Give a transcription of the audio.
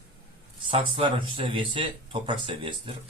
Saksıların şu seviyesi toprak seviyesidir.